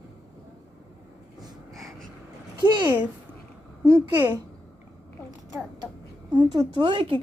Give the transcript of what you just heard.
¿Qué es? ¿Un qué? Un tutú. ¿Un tutú de qué?